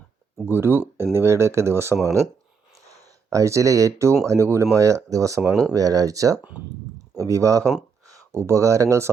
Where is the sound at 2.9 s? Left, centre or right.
Right.